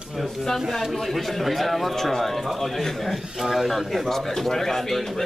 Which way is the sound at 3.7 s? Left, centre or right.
Centre.